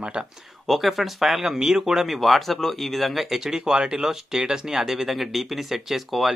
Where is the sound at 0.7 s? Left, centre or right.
Centre.